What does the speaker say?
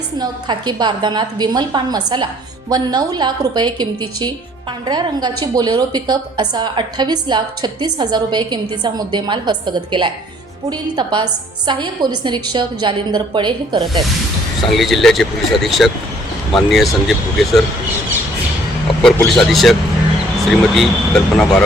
नग खाकी बारदानात विमल पान मसाला व 9 लाख रुपये किमतीची पांढऱ्या रंगाची बोलेरो पिकअप असा 28,36,000 रुपये किमतीचा मुद्देमाल हस्तगत केलाय. पुढील तपास सहाय्यक पोलीस निरीक्षक जालिंदर पळे हे करत आहेत. सांगली जिल्ह्याचे पोलीस अधीक्षक माननीय Sandeep Ghuge sir, upper police अधीक्षक श्रीमती कल्पना बारा.